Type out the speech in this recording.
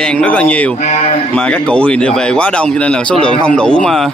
Rất là nhiều mà các cụ thì về quá đông cho nên là số lượng không đủ mà.